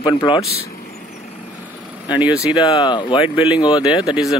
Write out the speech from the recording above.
Open plots, and you see the white building over there, that is the